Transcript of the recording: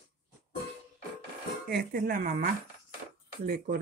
Esta es la mamá. Le corté.